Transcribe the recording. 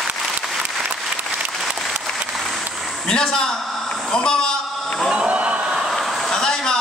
皆さんこんばんは。ただいま。